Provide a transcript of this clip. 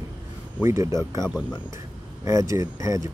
With the government, as it has.